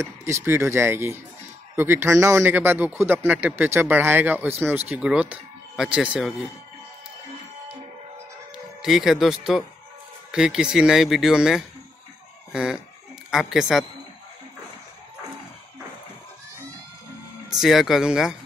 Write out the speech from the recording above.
Speed हो जाएगी, क्योंकि ठंडा होने के बाद वो खुद अपना टेम्परेचर बढ़ाएगा, उसमें उसकी ग्रोथ अच्छे से होगी। ठीक है दोस्तों, फिर किसी नई वीडियो में आपके साथ शेयर करूंगा।